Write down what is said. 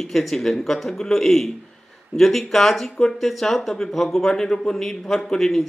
লিখেছিলেন। কথাগুলো এই: যদি কাজই করতে চাও তবে ভগবানের ওপর নির্ভর করে।